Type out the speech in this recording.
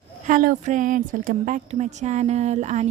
Hello friends, welcome back to my channel. आणि.